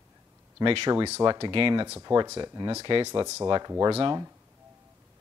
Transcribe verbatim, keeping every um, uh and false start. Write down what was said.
is make sure we select a game that supports it. In this case, let's select Warzone.